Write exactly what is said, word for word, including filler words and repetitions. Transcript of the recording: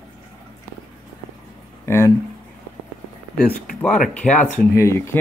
And there's a lot of cats in here. You can't.